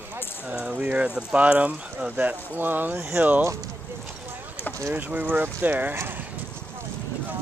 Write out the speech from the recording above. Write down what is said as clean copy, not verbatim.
We are at the bottom of that long hill. There's where we were up there.